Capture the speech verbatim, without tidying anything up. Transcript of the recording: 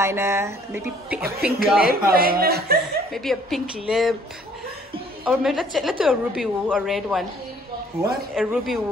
Maybe a pink lip. Maybe a pink lip. Or maybe let's let's do a ruby woo, a red one. What? A ruby woo.